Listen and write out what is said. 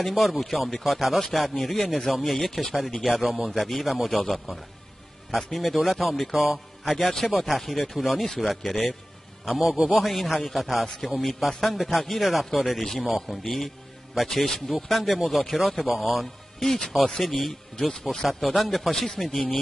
اولین بار بود که آمریکا تلاش کرد نیروی نظامی یک کشور دیگر را منزوی و مجازات کند. تصمیم دولت آمریکا اگرچه با تأخیر طولانی صورت گرفت، اما گواه این حقیقت است که امید بستن به تغییر رفتار رژیم آخوندی و چشم دوختن به مذاکرات با آن هیچ حاصلی جز فرصت دادن به فاشیسم دینی.